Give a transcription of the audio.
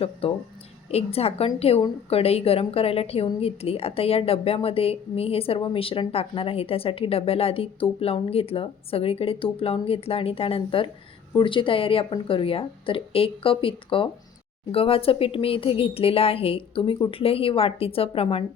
शकतो. एक झाकण ठेवून कढई गरम करायला ठेवून घेतली. आता या डब्यामध्ये मी हे सर्व मिश्रण टाकणार आहे. त्यासाठी डब्याला आधी तूप लावून घेतलं, सगळीकडे तूप लावून घेतलं आणि त्यानंतर पुढची तयारी आपण करूया. तर 1 कप इतकं गव्हाचं पीठ मी इथे घेतलेलं आहे. तुम्ही कुठल्याही वाटीचं प्रमाण.